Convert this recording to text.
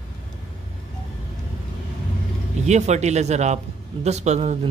ये फर्टिलाइज़र आप 10-15 दिन।